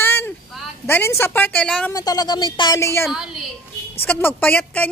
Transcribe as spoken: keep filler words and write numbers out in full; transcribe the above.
Dalhin sa park, kailangan mo talaga may tali yan. Tali. Iskat magpayat ka.